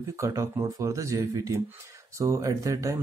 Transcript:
Be cutoff mode for the JFET. So at that time